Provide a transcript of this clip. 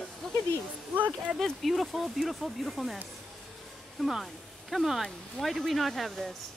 Look at these. Look at this beautiful, beautiful, beautifulness. Come on. Come on. Why do we not have this?